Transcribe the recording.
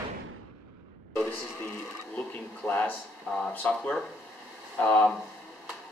So this is the Looking Glass software.